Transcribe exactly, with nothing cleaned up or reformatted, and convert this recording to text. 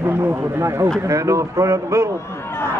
Hand off straight up the middle.